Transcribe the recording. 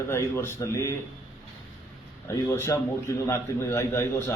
5 ವರ್ಷದಲ್ಲಿ, 5 ವರ್ಷ 3 ತಿಂಗಳು, 4 ತಿಂಗಳು, 5 ವರ್ಷ.